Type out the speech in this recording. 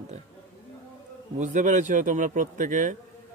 বুঝতে পেরেছো তোমরা প্রত্যেকে?